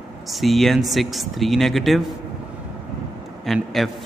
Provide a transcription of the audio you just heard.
CN6 3 negative and F.